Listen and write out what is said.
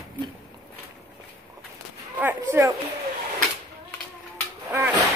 Alright, so. Alright.